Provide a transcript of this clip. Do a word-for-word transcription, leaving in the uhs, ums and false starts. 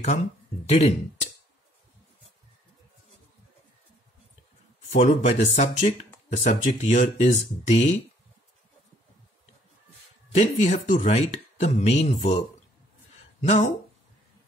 Become didn't, followed by the subject. The subject here is they. Then we have to write the main verb. Now,